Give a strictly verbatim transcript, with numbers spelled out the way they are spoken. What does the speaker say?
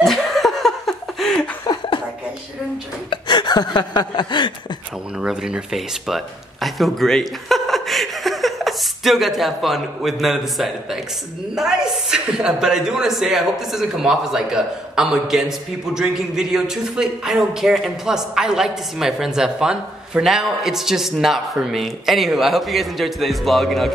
Like I shouldn't drink. I don't want to rub it in her face, but I feel great. Still got to have fun with none of the side effects. Nice! But I do want to say, I hope this doesn't come off as like a I'm against people drinking video. Truthfully, I don't care. And plus, I like to see my friends have fun. For now, it's just not for me. Anywho, I hope you guys enjoyed today's vlog, and I'll